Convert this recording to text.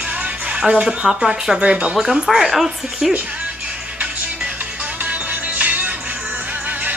I love the pop rock strawberry bubblegum part. Oh, it's so cute.